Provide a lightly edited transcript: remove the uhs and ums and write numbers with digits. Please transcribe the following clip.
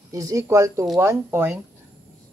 Is equal to 1.